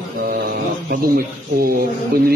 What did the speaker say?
Подумать об